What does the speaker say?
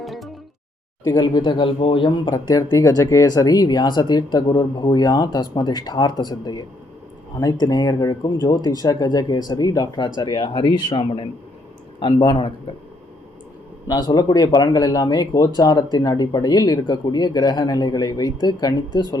கல்பிதகல்போயம் பிரத்யர்த்தி கஜகேசரி வியாசதீர்த்த குருர் பூயா தஸ்மதிஷ்டார்த்த சித்தையே. அனைத்து நேயர்களுக்கும் ஜோதிஷ கஜகேசரி டாக்டர் ஆச்சாரியா ஹரீஷ் ராமனின் அன்பான வணக்கங்கள். நான் சொல்லக்கூடிய பலன்கள் எல்லாமே கோச்சாரத்தின் அடிப்படையில் இருக்கக்கூடிய கிரக நிலைகளை வைத்து கணித்து சொல்ல.